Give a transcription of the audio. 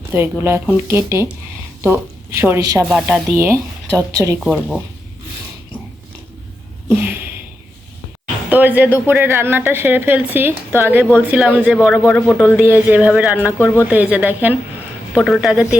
তো এগুলো এখন কেটে তো সরিষা বাটা দিয়ে চচ্চড়ি করব। তো ওই যে দুপুরের রান্নাটা সেরে ফেলছি। তো আগে বলছিলাম যে বড় বড় পটল দিয়ে যেভাবে রান্না করব, তো এই যে দেখেন পটলটাকে।